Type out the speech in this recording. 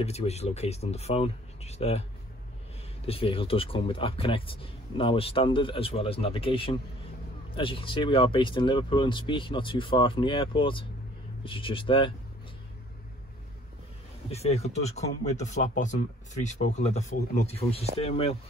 Which is located on the phone, just there. This vehicle does come with AppConnect now as standard, as well as navigation. As you can see, we are based in Liverpool and Speke, not too far from the airport, which is just there. This vehicle does come with the flat bottom 3-spoke leather full multifunction steering wheel.